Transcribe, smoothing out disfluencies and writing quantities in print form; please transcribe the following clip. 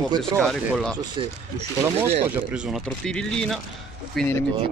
A pescare con la mosca, ho già preso una trottilina, quindi ne metto.